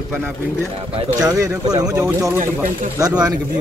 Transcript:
Pan apiŋ dië. Cak ë de kööl ŋö jɔ wo cɔl wo cï ba. That one ke bï.